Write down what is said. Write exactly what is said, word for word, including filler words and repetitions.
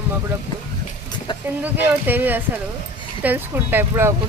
అప్పుడప్పుడు. ఎందుకేమో తెలియదు అసలు, తెలుసుకుంటా ఎప్పుడు అప్పుడు.